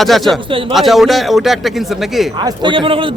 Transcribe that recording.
আচ্ছা আচ্ছা আচ্ছা, ওটা একটা কিনছেন নাকি? আজ থেকে মনে করেন।